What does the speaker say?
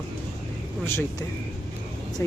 вжити. Це